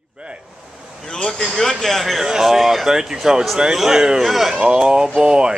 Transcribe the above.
You bet. You're looking good down here. Oh, thank you, Coach. Thank you. Good. Oh, boy.